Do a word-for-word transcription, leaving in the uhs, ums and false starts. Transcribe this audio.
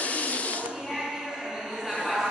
Looking at you, and then there's that.